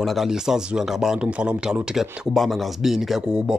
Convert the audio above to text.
Bonakalisa aziwe ngabantu umfana omdala, uthi ke ubamba ngazibini ke kubo.